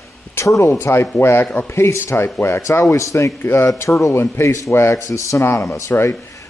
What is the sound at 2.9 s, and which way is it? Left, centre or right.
Speech, left.